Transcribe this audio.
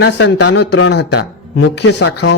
સંતાનો ત્રણ હતા. મુખ્ય શાખાઓ.